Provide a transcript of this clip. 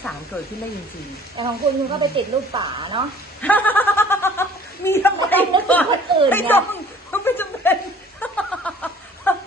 สามเกิดขึ้นได้จริง แต่ของคุณคุณก็ไปติดรูปป๋าเนาะ ๆ มีทำไม ไม่ต้องนึกถึงคนอื่น ไม่ต้องไม่จำเป็น